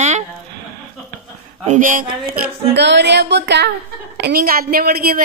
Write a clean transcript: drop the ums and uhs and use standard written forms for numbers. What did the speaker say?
ಇದೆ ಗೌರಿ ಹಬ್ಬಕ್ಕ ನಿಂಗೆ ಅದನ್ನೇ ಮಡಗಿದ.